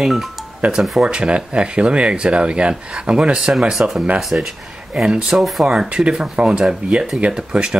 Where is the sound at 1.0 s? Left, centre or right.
Centre.